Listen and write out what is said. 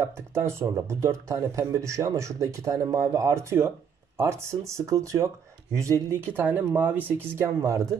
Yaptıktan sonra bu 4 tane pembe düşüyor ama şurada 2 tane mavi artıyor. Artsın, sıkıntı yok. 152 tane mavi sekizgen vardı.